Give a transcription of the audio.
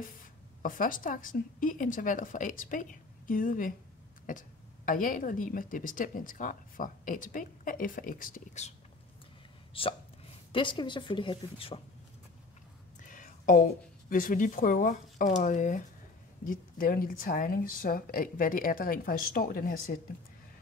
F og førsteaksen i intervallet fra a til b, givet ved at arealet er lig med det bestemte integral fra a til b af f af x dx. Så det skal vi selvfølgelig have et bevis for. Og hvis vi lige prøver at lige lave en lille tegning, så hvad det er, der rent faktisk står i den her sætning.